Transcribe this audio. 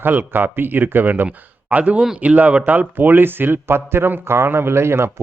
நகல் காப்பி இருக்க வேண்டும். அதுவும் இல்லாவிட்டால் போலீசில் பத்திரம் காணவில்லை என.